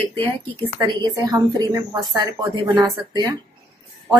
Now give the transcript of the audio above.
देखते हैं कि किस तरीके से हम फ्री में बहुत सारे पौधे बना सकते हैं। और।